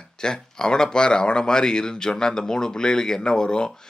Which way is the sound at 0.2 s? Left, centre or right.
Left.